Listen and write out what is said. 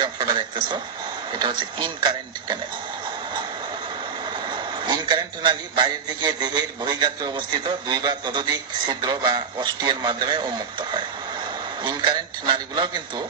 অংশটা দেখতেছো, এটা হচ্ছে ইনকারেন্ট ক্যানেল। ইনকারেন্ট নালী বাইরের দিকে দেহের বহির্গাত্রে অবস্থিত দুই বা ততোধিক ছিদ্র বা অস্টিয়ার মাধ্যমে উন্মুক্ত হয়। ইনকারেন্ট নালীগুলোও কিন্তু